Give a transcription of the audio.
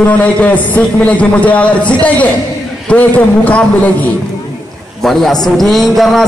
उन्होंने एक सीख मिलेगी मुझे, अगर जीतेंगे तो एक मुकाम मिलेगी। बढ़िया शूटिंग करना।